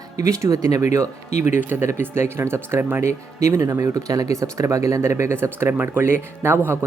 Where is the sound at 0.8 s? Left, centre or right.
Right.